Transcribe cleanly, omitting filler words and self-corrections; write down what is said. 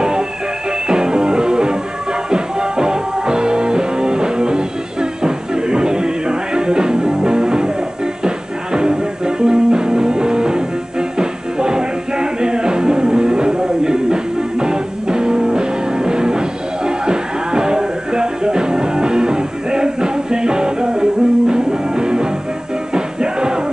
There's no change the rule. Down.